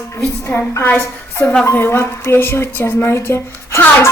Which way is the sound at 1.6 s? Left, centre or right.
Left.